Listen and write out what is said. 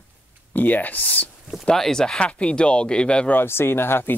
Yes. That is a happy dog if ever I've seen a happy